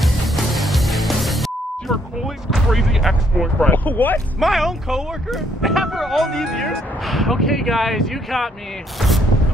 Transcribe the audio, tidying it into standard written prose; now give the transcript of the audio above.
You are Coley's crazy ex-boyfriend. What? My own coworker? After all these years? Okay guys, you caught me.